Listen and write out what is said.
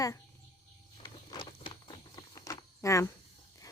งาม